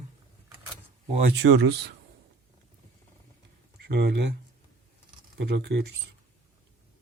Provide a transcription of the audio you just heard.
O açıyoruz. Şöyle bırakıyoruz.